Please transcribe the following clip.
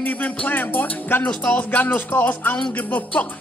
Even playing, boy. Got no stars, got no scars. I don't give a fuck.